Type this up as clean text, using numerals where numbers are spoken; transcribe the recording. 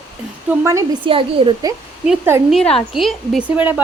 ತುಂಬಾ ಬಿಸಿಯಾಗಿ ಇರುತ್ತೆ. ನೀವು ತಣ್ಣೀರು ಹಾಕಿ ಬಿಸಿಬೇಳೆ.